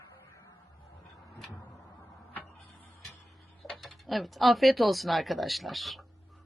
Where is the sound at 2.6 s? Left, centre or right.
Left.